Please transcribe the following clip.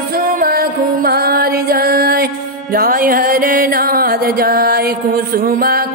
Kusuma Kumari Jai, Jai Harnath Jai Kusuma.